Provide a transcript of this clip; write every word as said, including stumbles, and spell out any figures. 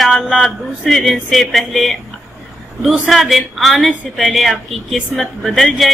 इंशाअल्लाह दूसरे दिन से पहले, दूसरा दिन आने से पहले आपकी किस्मत बदल जाए।